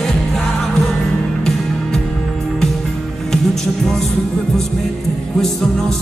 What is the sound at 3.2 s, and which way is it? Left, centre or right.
Music, centre.